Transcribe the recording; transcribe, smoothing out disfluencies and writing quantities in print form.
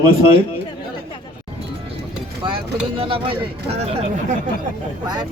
Babasaheb.